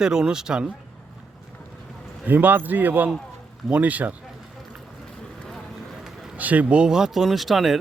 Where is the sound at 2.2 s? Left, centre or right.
Right.